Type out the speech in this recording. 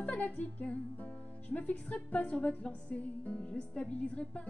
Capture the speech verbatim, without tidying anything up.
Fanatique, je me fixerai pas sur votre lancée, je stabiliserai pas.